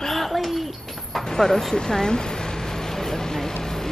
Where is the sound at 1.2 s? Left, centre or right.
Centre.